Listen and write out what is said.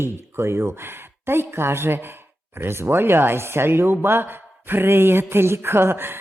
Та й каже: "Призволяйся, люба приятелько".